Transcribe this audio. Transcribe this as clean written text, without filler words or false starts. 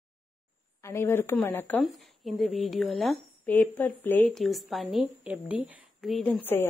அனைவருக்கும் வணக்கம். இந்த வீடியோவில் paper plate use பண்ணி எப்படி கிரீடம் செய்ய.